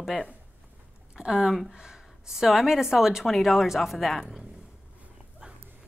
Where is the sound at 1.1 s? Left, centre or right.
Centre.